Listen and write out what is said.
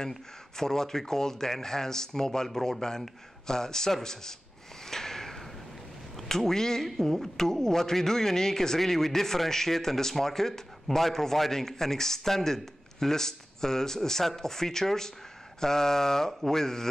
For what we call the enhanced mobile broadband services. What we do unique is really we differentiate in this market by providing an extended list set of features with